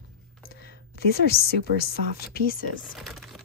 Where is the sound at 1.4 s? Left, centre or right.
Left.